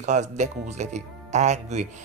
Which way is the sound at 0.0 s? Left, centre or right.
Right.